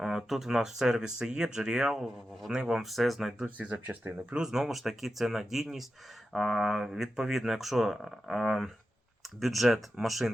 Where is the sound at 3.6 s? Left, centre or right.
Right.